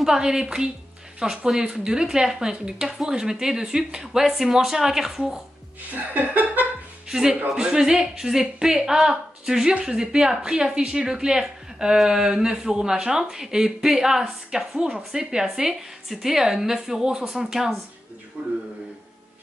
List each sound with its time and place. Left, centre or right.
0.0 s speech: centre
5.9 s chuckle: right
7.1 s speech: centre